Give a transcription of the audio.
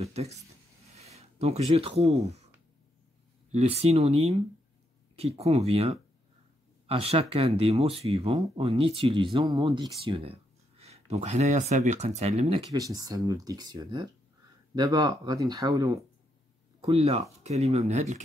Le texte. Donc je trouve le synonyme qui convient à chacun des mots suivants en utilisant mon dictionnaire. Donc حنايا سابقا تعلمنا كيفاش نستعملوا ال dictionnaire. دابا غادي نحاولوا كل كلمة من هاد.